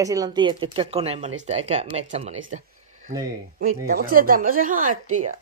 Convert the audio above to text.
Ei silloin tiedettykään konemanista eikä metsämanista. Niin. Mitään, mutta se tämmöisen haettiin. Ja